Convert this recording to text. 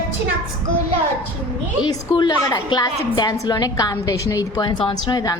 వచ్చి నాకు స్కూల్లో వచ్చింది. ఈ స్కూల్లో కూడా క్లాసిక్ డ్యాన్స్లోనే కాంపిటీషన్. ఇది పోయిన సంవత్సరం, ఇది.